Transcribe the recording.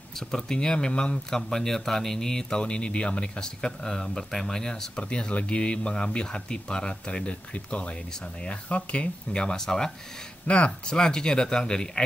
Sepertinya memang kampanye tahun ini di Amerika Serikat bertemanya sepertinya lagi mengambil hati para trader kripto lah ya di sana ya. Oke, nggak masalah. Nah, selanjutnya datang dari